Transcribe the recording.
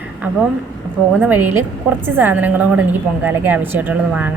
അപ്പം പോകുന്ന വഴിയിൽ കുറച്ച് സാധനങ്ങളും കൂടെ എനിക്ക് പൊങ്കാലയ്ക്ക് ആവശ്യമായിട്ടുള്ളത് വാങ്ങാൻ.